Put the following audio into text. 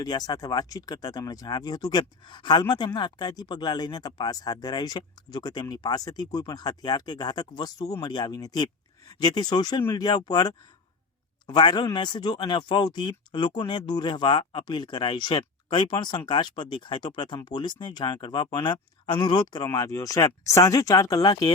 Media સાથે વાતચીત કરતા તેમણે જણાવ્યું હતું કે હાલમાં તેમના અટકાયતી પગલાં લઈને તપાસ હાથ ધરાઈ છે. જોકે તેમની પાસેથી કોઈ પણ હથિયાર કે ઘાતક વસ્તુઓ મળી આવી નથી, જેથી સોશિયલ મીડિયા ઉપર વાયરલ મેસેજો અને અફવાઓથી લોકોને દૂર રહેવા અપીલ કરાઈ છે. કંઈ પણ શંકાસ્પદ દેખાય તો પ્રથમ પોલીસને જાણ કરવા પણ અનુરોધ કરવામાં આવ્યો છે. સાંજે 4 કલાકે.